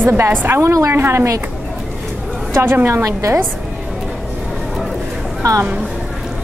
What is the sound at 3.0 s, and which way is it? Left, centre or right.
Speech, right.